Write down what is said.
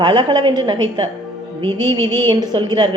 கலகலவென்று நகைத்தார். விதி விதி என்று சொல்கிறார்கள்.